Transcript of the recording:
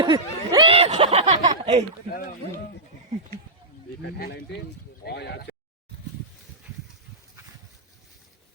ఈ కట్టెలంటే.